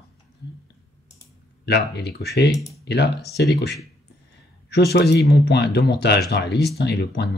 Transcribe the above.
Là, il est décoché, et là, c'est décoché. Je choisis mon point de montage dans la liste, et le point de